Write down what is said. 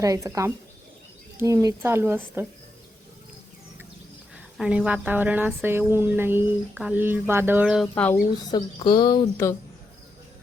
भरायचं काम नेहमीच चालू असतं. आणि वातावरण असं आहे, ऊन नाही, काल वादळ पाऊस सगळं होतं.